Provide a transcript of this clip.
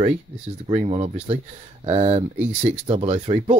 This is the green one, obviously. E6003. Brought